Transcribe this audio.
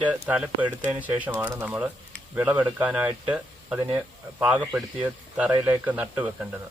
തലപ്പ് എടുത്തതിന് ശേഷമാണ് നമ്മൾ വിളവെടുക്കാനായിട്ട് അതിനെ പാകപ്പെടുത്തിയ തറയിലേക്ക് നട്ടുവെക്കേണ്ടത്.